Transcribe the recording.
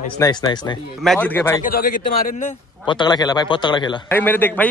Nice nice nice nice, match जीत गए भाई। छक्के चौके कितने मारे इनने? बहुत तगड़ा खेला भाई, बहुत तगड़ा खेला भाई। मेरे देख भाई।